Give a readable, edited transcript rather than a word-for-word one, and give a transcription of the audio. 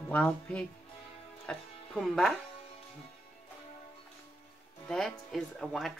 Wild pig, a Pumbaa. That is a white